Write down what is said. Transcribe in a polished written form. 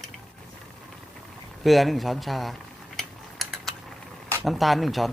เกลือ 1 ช้อนชา น้ำตาล 1 ช้อน